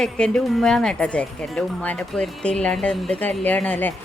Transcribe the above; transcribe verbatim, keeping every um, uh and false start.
ചെക്കന്റെ ഉമ്മയാണ് കേട്ടോ. ചെക്കന്റെ ഉമ്മാന്റെ പൊരുത്തില്ലാണ്ട് എന്ത് കല്യാണം അല്ലേ.